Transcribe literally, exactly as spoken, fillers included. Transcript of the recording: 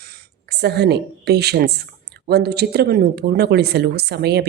ಸಹನೆ, ಪೇಷನ್ಸ್. ಒಂದು ಚಿತ್ರವನ್ನು ಪೂರ್ಣಗೊಳಿಸಲು ಸಮಯ.